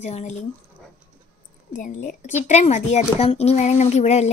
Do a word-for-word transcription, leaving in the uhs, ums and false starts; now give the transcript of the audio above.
Journaling journal okay, ഇത്രയും മതി. അധികം ഇനി വേണമെങ്കിൽ നമുക്ക് ഇവിടെ.